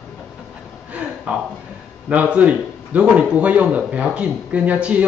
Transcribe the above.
好，那这里如果你不会用的，不要紧，跟人家借用。